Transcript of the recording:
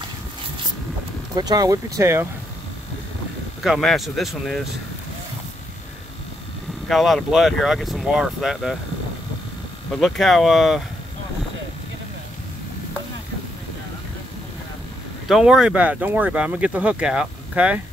Quit trying to whip your tail. Look how massive this one is. Got a lot of blood here. I'll get some water for that though. But look how, don't worry about it. Don't worry about it. I'm gonna get the hook out, okay?